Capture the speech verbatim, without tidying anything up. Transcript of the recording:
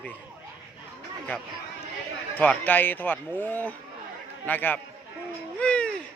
ครับ ทอดไก่ทอดหมู นะครับ